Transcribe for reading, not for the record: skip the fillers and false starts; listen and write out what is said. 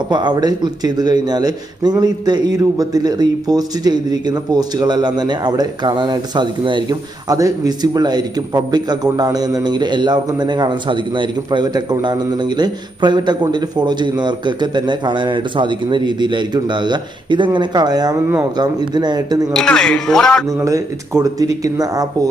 അപ്പോൾ അവിടെ ക്ലിക്ക് ചെയ്ത് കഴിഞ്ഞാൽ നിങ്ങൾ ഈ രൂപത്തിൽ റീപോസ്റ്റ് ചെയ്തിരിക്കുന്ന പോസ്റ്റുകളെല്ലാം തന്നെ അവിടെ കാണാനായിട്ട് സാധിക്കുന്നതായിരിക്കും. അത് വിസിബിൾ ആയിരിക്കും. പബ്ലിക് അക്കൗണ്ട് ആണ് എന്നുണ്ടെങ്കിൽ എല്ലാവർക്കും തന്നെ കാണാൻ സാധിക്കുന്നതായിരിക്കും. പ്രൈവറ്റ് അക്കൗണ്ട് ആണെന്നുണ്ടെങ്കിൽ പ്രൈവറ്റ് അക്കൗണ്ടിൽ ഫോളോ ചെയ്യുന്നവർക്കൊക്കെ തന്നെ കാണാനായിട്ട് സാധിക്കുന്ന രീതിയിലായിരിക്കും ഉണ്ടാകുക. ഇതെങ്ങനെ കളയാമെന്ന് നോക്കാം. ഇതിനായിട്ട് നിങ്ങൾക്ക് ഇപ്പോൾ നിങ്ങൾ കൊടുത്തിരിക്കുന്ന ആ